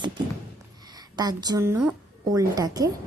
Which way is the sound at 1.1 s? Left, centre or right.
Centre.